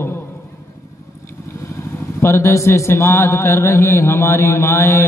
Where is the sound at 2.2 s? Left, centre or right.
Left.